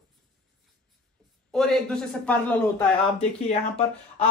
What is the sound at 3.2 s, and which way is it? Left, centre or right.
Speech, left.